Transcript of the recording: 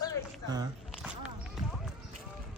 Ha.